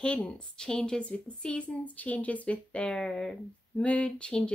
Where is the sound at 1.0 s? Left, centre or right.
Left.